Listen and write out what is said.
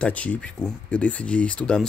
Atípico, eu decidi estudar no